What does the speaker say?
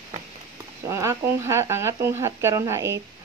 So ang atong hat karon ha.